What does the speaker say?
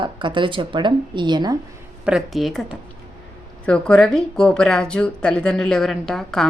కథలు చెప్పడం ఈయన ప్రత్యేకత. సో కొరవి గోపరాజు తల్లిదండ్రులు ఎవరంట?